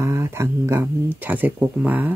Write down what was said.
단감, 자색고구마,